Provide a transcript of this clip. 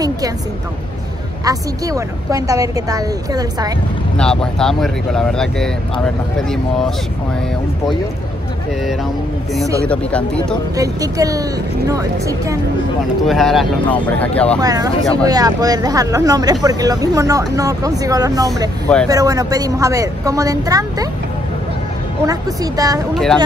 En Kensington. Así que bueno, cuenta a ver qué tal estaba. Nada, pues estaba muy rico, la verdad que, a ver, nos pedimos un pollo que tenía un poquito picantito. El tickle, no, el chicken. Bueno, tú dejarás los nombres aquí abajo. Bueno, no sé si voy a poder dejar los nombres porque lo mismo no consigo los nombres. Bueno. Pero bueno, pedimos, a ver, como de entrante, unas cositas, unos eran